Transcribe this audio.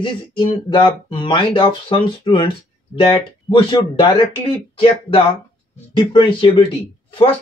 In the mind of some students that we should directly check the differentiability. First,